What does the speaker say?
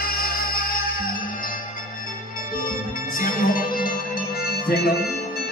เสียงหลง เสียงหลง